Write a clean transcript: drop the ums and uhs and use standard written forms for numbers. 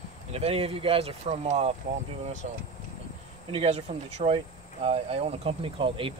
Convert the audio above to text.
And if any of you guys are from, while I'm doing this, if any of you guys are from Detroit, I own a company called Apex.